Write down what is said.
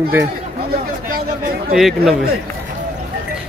1.90।